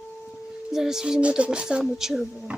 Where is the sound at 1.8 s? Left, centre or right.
Centre.